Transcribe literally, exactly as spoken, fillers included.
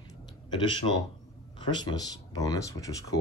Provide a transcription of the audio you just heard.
Additional Christmas bonus, which was cool.